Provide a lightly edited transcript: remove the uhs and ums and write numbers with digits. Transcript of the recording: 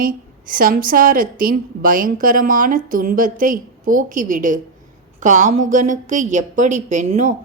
சம்சாரத்தின் பயங்கரமான துன்பத்தை போக்கிவிடு. காமுகனுக்கு எப்படி பெண்ணோ